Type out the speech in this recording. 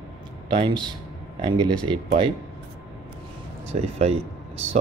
times angle is 8 pi. So if I solve